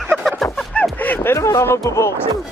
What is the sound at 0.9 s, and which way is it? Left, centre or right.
Speech, left.